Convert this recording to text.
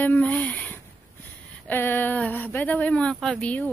By the way mga ka-view,